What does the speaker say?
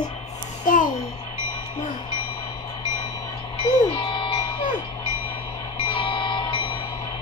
Day. Ma.